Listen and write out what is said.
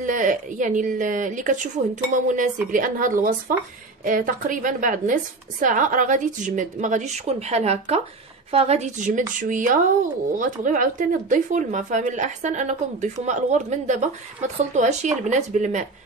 يعني اللي كتشوفوه نتوما مناسب، لأن هاد الوصفة تقريبا بعد نصف ساعة راه غادي تجمد، ما غاديش تكون بحال هكا، فغادي تجمد شوية وغتبغيو عاوتاني تضيفوا الماء. فمن الأحسن انكم تضيفوا ماء الورد من دابا، ما تخلطوهاش يا البنات بالماء.